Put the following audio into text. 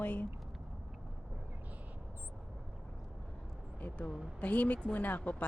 Ito, tahimik muna ako.